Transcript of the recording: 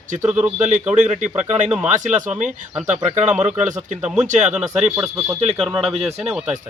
ಚಿತ್ರದುರ್ಗದಲ್ಲಿ ಕೌಡಿಗರಟ್ಟಿ ಪ್ರಕರಣ ಇನ್ನೂ ಮಾಸಿಲ್ಲ ಸ್ವಾಮಿ. ಅಂತ ಪ್ರಕರಣ ಮರುಕಳಿಸೋದಕ್ಕಿಂತ ಮುಂಚೆ ಅದನ್ನು ಸರಿಪಡಿಸಬೇಕು ಅಂತೇಳಿ ಕರುನಾಡ ವಿಜಯ ಸೇನೆ ಒತ್ತಾಯಿಸ್ತಾ.